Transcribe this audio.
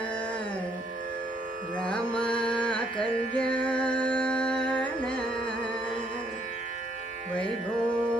Rama Kalyana Vaibhogame.